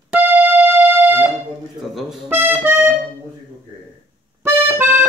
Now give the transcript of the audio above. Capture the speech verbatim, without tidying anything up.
Me llama pues mucho la Estos dos. atención, un músico, más un músico que.